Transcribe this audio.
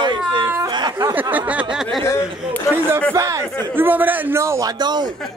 He's a fact. You remember that? No, I don't.